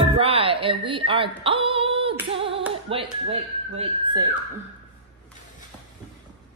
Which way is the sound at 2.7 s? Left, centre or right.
Right.